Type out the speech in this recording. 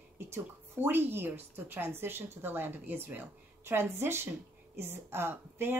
It took 40 years to transition to the land of Israel. Transition is a very